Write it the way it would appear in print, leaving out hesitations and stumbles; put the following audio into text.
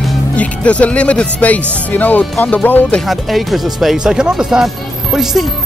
There's a limited space, you know, on the road they had acres of space. I can understand, but you see,